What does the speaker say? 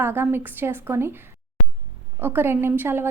బాగా మిక్స్ చేసుకొని ఒక 2 నిమిషాల.